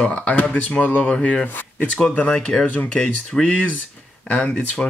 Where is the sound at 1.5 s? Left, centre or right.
Left.